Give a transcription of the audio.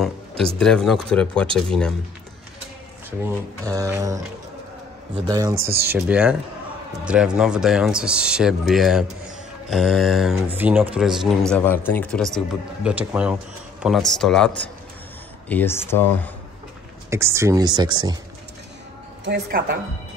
To jest drewno, które płacze winem. Czyli wydające z siebie drewno, wydające z siebie wino, które jest w nim zawarte. Niektóre z tych beczek mają ponad 100 lat i jest to extremely sexy. To jest kata.